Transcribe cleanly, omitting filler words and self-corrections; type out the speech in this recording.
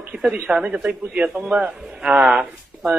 Khitari sani jatai bujiya tongba.